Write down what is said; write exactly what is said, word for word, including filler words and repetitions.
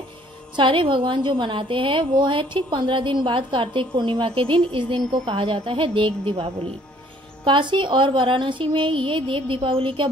सारे भगवान जो मनाते हैं वो है ठीक पंद्रह दिन बाद कार्तिक पूर्णिमा के दिन। इस दिन को कहा जाता है देव दीपावली। काशी और वाराणसी में ये देव दीपावली का।